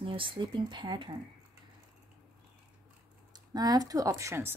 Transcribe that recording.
New sleeping pattern. Now I have two options.